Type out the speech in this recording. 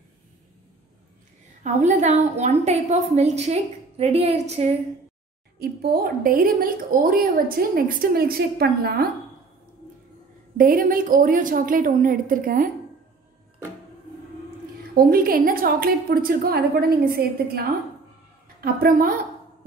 அவ்வளோதான், one type of milk shake ready ஆயிடுச்சு. இப்போது டெய்ரி மில்க் ஓரியோ வச்சு next milk shake பண்ணலாம். Dairy milk Oreo chocolate ஒன்று எடுத்திருக்கேன். உங்களுக்கு என்ன சாக்லேட் பிடிச்சிருக்கோ அதை கூட நீங்கள் சேர்த்துக்கலாம். அப்புறமா